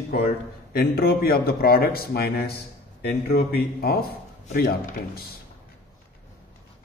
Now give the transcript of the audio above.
Called entropy of the products minus entropy of reactants.